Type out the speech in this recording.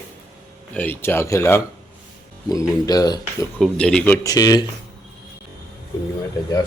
এই চা খেলাম। মুনমুনটা তো খুব দেরি করছে। পূর্ণিমাটা যা।